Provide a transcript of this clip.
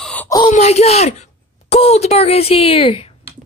Oh my god! Goldberg is here!